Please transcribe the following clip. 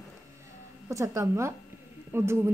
잠깐만. 누구.